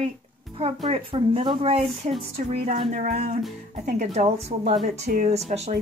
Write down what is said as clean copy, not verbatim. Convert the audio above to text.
Appropriate for middle grade kids to read on their own. I think adults will love it too, especially